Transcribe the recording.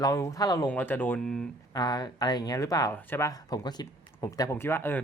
ถ้าเราลงเราจะโดนอะไรอย่างเงี้ยหรือเปล่าใช่ปะผมก็คิดแต่ผมคิดว่าเออ